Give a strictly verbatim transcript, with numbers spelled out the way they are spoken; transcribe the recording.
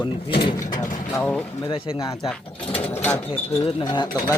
นที่นะครับเราไม่ได้ใช้งานจาก การเทพื้นนะฮะตรงด้าน